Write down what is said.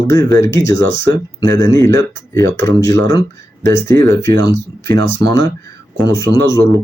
Aldığı vergi cezası nedeniyle yatırımcıların desteği ve finansmanı konusunda zorluk.